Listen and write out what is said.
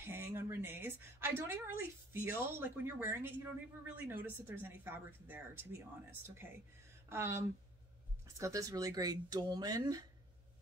Hang on Renee's. I don't even really feel like when you're wearing it, you don't even really notice that there's any fabric there, to be honest, okay? It's got this really great dolman.